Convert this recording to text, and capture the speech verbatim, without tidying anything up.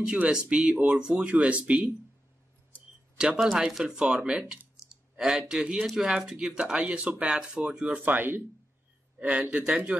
U S B or W U S B double hyphen format, and here you have to give the I S O path for your file, and then you